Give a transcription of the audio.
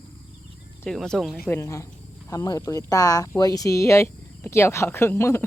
ຊື້ມາສົ່งໃຫ້เพิ่นฮะ ค่ำมืดปืดตา ผัวอีสีเฮ้ย ไปเกี่ยวข้าวเคิ่งมื้อ